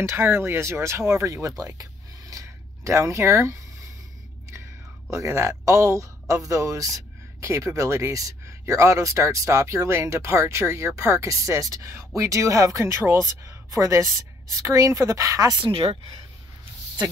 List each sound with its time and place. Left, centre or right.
0.0 s speech: right
1.6 s a sound: right
5.1 s speech: right